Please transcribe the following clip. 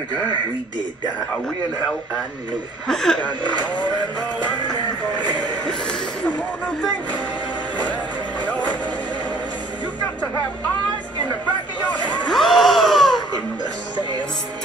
We did die. Are we in hell? I knew it. A whole new thing. You got to have eyes in the back of your head. In the sand.